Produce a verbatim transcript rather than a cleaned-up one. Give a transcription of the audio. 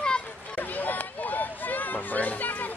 Come on, Brandon.